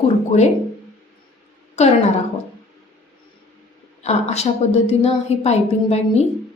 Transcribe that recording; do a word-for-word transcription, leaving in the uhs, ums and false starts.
कुरकुरे करणार आहोत. अशा पद्धतीनं ही पायपिंग बॅग मी.